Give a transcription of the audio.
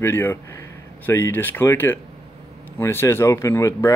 Video. So you just click it. When it says open with